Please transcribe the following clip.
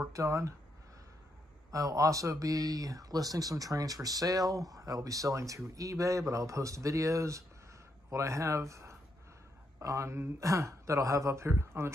Worked on. I'll also be listing some trains for sale. I will be selling through eBay, but I'll post videos what I have on that I'll have up here on the